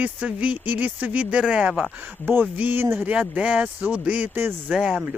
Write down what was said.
Лісові і лісові дерева, бо він гряде судити землю.